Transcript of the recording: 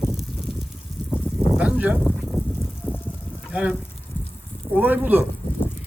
Bence yani olay budur.